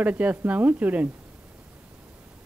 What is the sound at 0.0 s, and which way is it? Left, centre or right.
A woman's voice, right.